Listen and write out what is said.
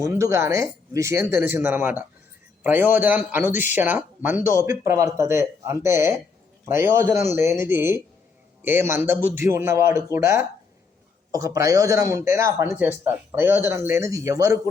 ముందుగానే విషయం తెలిసిందనమాట. ప్రయోజనం అనుదిశ్యన మందోపి ప్రవర్తతే అంటే ప్రయోజనం లేనిది ఏ మందబుద్ధి ఉన్నవాడు కూడా ఒక ప్రయోజనం ఉంటేనే ఆ పని చేస్తాడు. ప్రయోజనం లేనిది ఎవరు కూడా.